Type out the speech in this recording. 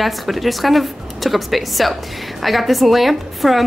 Desk, but it just kind of took up space. So I got this lamp from